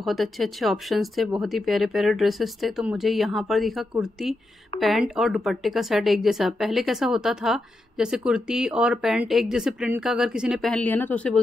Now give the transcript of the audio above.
बहुत अच्छे अच्छे ऑप्शंस थे, बहुत ही प्यारे प्यारे ड्रेसेस थे। तो मुझे यहाँ पर दिखा कुर्ती, पैंट और दुपट्टे का सेट एक जैसा। पहले कैसा होता था, जैसे कुर्ती और पैंट एक जैसे प्रिंट का अगर किसी ने पहन लिया ना तो उसे।